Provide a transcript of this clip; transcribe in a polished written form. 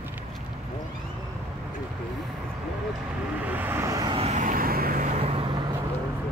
(no speech)